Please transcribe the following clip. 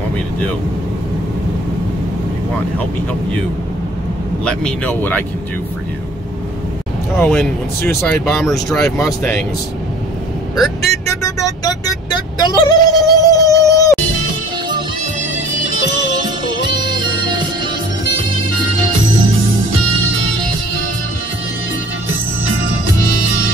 Want me to do? What do you want? Help me help you. Let me know what I can do for you. Oh, and when suicide bombers drive Mustangs.